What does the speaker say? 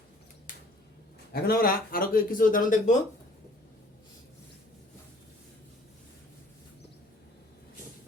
এখন আমরা আরো কিছু উদাহরণ দেখব।